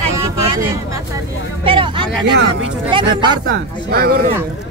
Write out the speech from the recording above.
Aquí tiene. Pero antes reparta. Gordo.